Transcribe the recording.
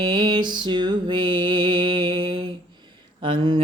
യേശുവേ.